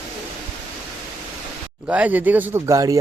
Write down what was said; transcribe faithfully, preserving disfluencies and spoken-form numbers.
Guys, এদিকে শুধু গাড়ি।